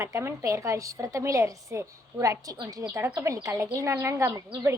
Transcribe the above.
வணக்கம். என் பெயர் காளீஸ்வர தமிழரசு. ஊராட்சி ஒன்றிய தொடக்கப்பள்ளி கல்லகையில் நான் 4ஆம் வகுப்பு.